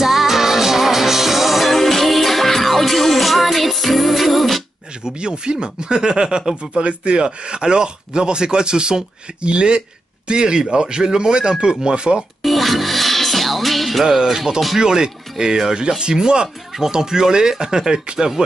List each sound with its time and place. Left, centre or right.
0.0 s music: centre
1.7 s music: centre
5.0 s speech: right
6.8 s speech: right
12.4 s music: centre
14.0 s music: centre
14.8 s speech: right
16.0 s speech: right